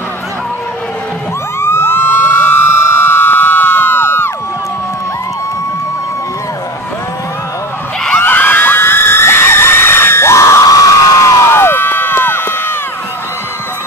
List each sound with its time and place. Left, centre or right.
1.6 s emergency vehicle: left
8.2 s screaming: left
11.4 s crowd: left